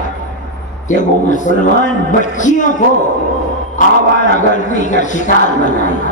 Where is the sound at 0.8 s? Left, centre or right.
Left.